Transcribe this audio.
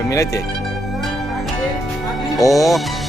มีอะไรติ โอ้